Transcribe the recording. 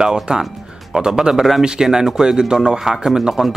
Daawataan qodobada barnaamijkeena aynu ku eegi doonno waxaa ka mid noqon.